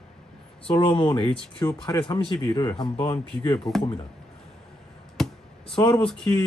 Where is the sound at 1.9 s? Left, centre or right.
Centre.